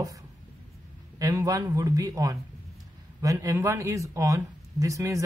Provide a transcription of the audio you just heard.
M1 would be on. When M1 is on, this means